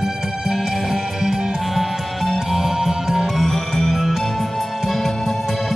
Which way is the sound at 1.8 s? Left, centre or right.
Centre.